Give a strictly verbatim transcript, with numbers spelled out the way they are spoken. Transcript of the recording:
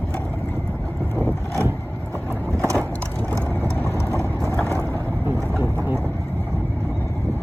Mm, mm, mm.